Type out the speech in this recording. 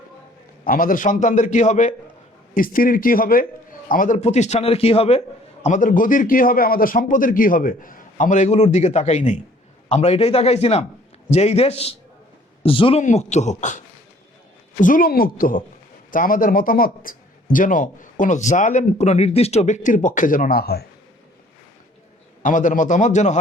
আমাদের সন্তানদের কি হবে, স্ত্রীর কি হবে, আমাদের প্রতিষ্ঠানের কি হবে, আমাদের গদির কি হবে, আমাদের সম্পদের কি হবে, আমরা এগুলোর দিকে তাকাই নেই। আমরা এটাই তাকাইছিলাম যে এই দেশ জুলুম মুক্ত হোক, জুলুম মুক্ত হোক। তা আমাদের মতামত যেন কোনো জালেম, কোনো নির্দিষ্ট ব্যক্তির পক্ষে যেন না হয়, আমাদের মতামত যেন হয়।